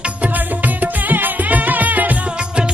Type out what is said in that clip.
धड़के तेरा।